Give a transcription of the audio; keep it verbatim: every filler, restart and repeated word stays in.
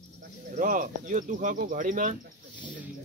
र यो दुःखको घडीमा।